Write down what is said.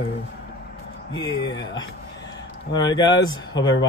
Yeah. All right, guys. Hope everybody.